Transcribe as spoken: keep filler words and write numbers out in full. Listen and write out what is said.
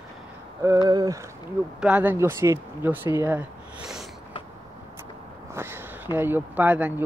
Uh, you by then you'll see, you'll see, uh, yeah, you'll by then you'll.